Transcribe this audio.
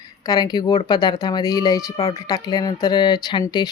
कारण की गोड पदार्थामध्ये इलायची पावडर टाकल्यानंतर छान टेस्ट.